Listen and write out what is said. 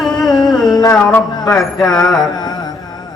রাব্বাকা।